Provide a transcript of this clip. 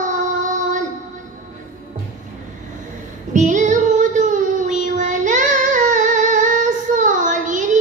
بالغدو والآصال.